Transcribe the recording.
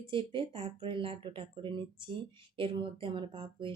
চেপে তারপরে লাড্ডুটা করে নিচ্ছি। এর মধ্যে আমার বাবু।